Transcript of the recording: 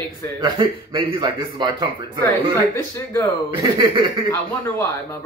Makes sense. Maybe he's like, this is my comfort zone. Right. He's like, this shit goes. I wonder why my